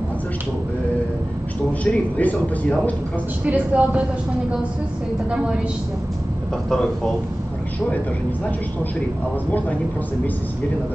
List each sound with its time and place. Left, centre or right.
1.7 s speech: centre
3.4 s speech: centre
5.3 s speech: centre